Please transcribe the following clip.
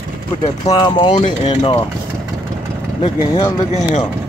Put that primer on it and look at him, look at him.